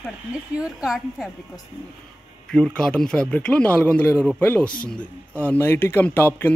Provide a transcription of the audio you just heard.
పడుతుంది. Pure cotton fabric వస్తుంది. Pure cotton ఫ్యాబ్రిక్లో 420 రూపాయలు వస్తుంది. Nightie come top కింద.